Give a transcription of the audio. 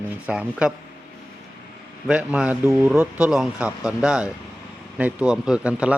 13 ครับ แวะมาดูรถทดลองขับกันได้ ในตัวอำเภอกันทร